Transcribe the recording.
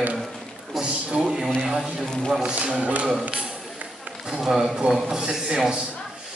Aussitôt et on est ravis de vous voir aussi nombreux pour cette séance.